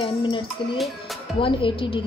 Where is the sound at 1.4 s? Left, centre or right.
Left.